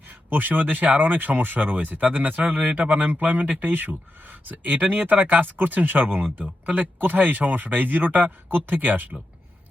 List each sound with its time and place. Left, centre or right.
0.1 s speech: right